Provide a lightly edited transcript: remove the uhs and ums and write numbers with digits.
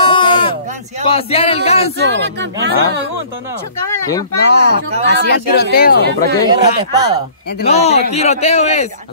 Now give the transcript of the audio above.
Pasear el ganso. ¿Ah? Chocaban la campana. No, hacían tiroteo. ¿Para qué? Guerra de espada. No, tiroteo es.